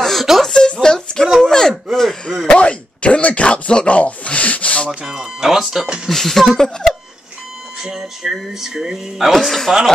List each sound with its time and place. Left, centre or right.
0.0 s a sound: centre
0.5 s a sound: centre
1.4 s speech: centre
5.0 s speech: centre
6.0 s speech: centre
7.8 s speech: centre